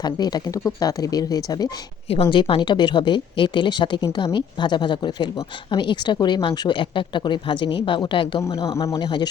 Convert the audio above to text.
থাকবে, এটা কিন্তু খুব তাড়াতাড়ি বের হয়ে যাবে এবং যে পানিটা বের হবে এই তেলের সাথে কিন্তু আমি ভাজা ভাজা করে ফেলবো। আমি এক্সট্রা করে মাংস একটা একটা করে ভাজিনি, বা ওটা একদম মানে আমার মনে হয় যে।